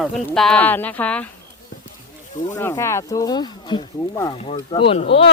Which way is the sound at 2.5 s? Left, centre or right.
Centre.